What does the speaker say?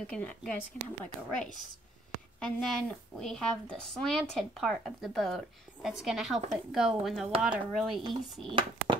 You guys can have like a race. And then we have the slanted part of the boat that's going to help it go in the water really easy.